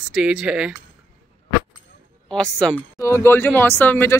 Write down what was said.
Stage है, awesome. तो गोलज्यू महोत्सव में जो